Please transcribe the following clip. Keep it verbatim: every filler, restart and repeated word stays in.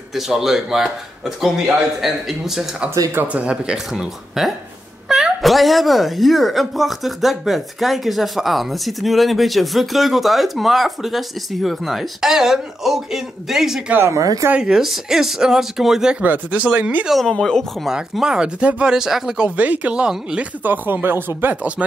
Het is wel leuk, maar het komt niet uit. En ik moet zeggen, aan twee katten heb ik echt genoeg. Hè? Wij hebben hier een prachtig dekbed. Kijk eens even aan. Het ziet er nu alleen een beetje verkreukeld uit, maar voor de rest is die heel erg nice. En ook in deze kamer, kijk eens, is een hartstikke mooi dekbed. Het is alleen niet allemaal mooi opgemaakt, maar dit hebben wij dus eigenlijk al wekenlang. Ligt het al gewoon bij ons op bed. Als mensen